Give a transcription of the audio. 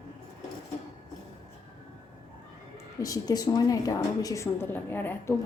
এই শীতের সময় না এটা আরও বেশি সুন্দর লাগে। আর এত।